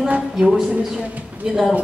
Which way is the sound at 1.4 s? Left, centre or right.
Centre.